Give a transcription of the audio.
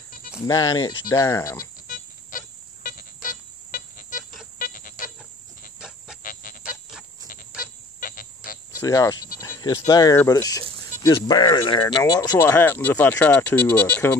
9-inch dime. See how it's there, but it's just barely there. Now watch what happens if I try to come